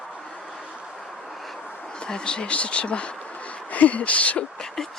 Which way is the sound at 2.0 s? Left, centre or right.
Left.